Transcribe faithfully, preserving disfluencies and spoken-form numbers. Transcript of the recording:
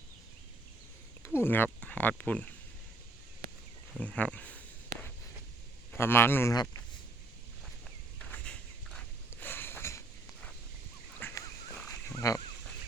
พูนครับฮอดพูน พูนครับ ประมาณนู้นครับ ครับ